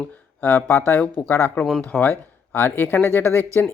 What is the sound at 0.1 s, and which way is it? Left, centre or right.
Speech, left.